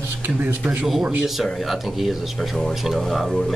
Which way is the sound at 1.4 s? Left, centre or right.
Centre.